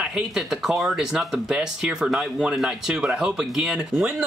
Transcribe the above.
I hate that the card is not the best here for night one and night two, but I hope, again, when